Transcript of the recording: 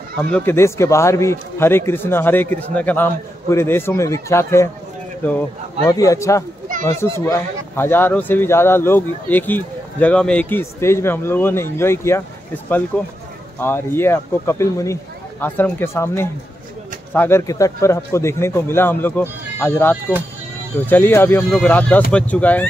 हम लोग के देश के बाहर भी हरे कृष्णा हरे कृष्णा का नाम पूरे देशों में विख्यात है। तो बहुत ही अच्छा महसूस हुआ है। हज़ारों से भी ज़्यादा लोग एक ही जगह में एक ही स्टेज में हम लोगों ने एंजॉय किया इस पल को। और ये आपको कपिल मुनि आश्रम के सामने सागर के तट पर आपको देखने को मिला हम लोग को आज रात को। तो चलिए अभी हम लोग रात 10 बज चुका है।